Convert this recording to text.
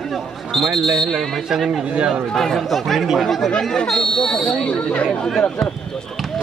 ꯁꯨꯃꯥꯏꯅ ꯂꯩꯍꯜꯂꯒ ꯁꯨꯃꯥꯏꯅ ꯆꯪꯍꯟꯈꯤꯕꯗꯤ ꯌꯥꯔꯣꯏꯗ꯭ꯔꯣ?